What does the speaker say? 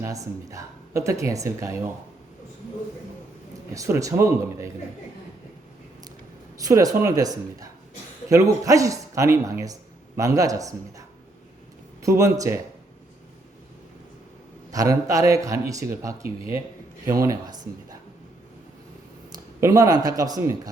지났습니다. 어떻게 했을까요? 술을 처먹은 겁니다. 이거는. 술에 손을 댔습니다. 결국 다시 간이 망가졌습니다. 두 번째, 다른 딸의 간 이식을 받기 위해 병원에 왔습니다. 얼마나 안타깝습니까?